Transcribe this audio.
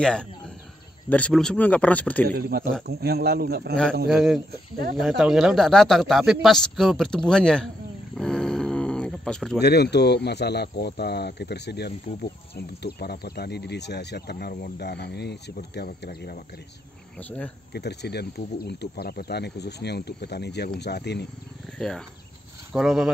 Ya. Dari sebelum-sebelumnya nggak pernah seperti ini. 5 tahun yang lalu nggak pernah datang hujan. Nggak tahun yang lalu nggak datang, tapi pas ke pertumbuhannya. Pas pertumbuhan. Jadi untuk masalah kuota ketersediaan pupuk untuk para petani di Desa Siantar Narumonda ini seperti apa kira-kira Pak Kades? Maksudnya? Ketersediaan pupuk untuk para petani, khususnya untuk petani jagung saat ini. Ya. Kalau memang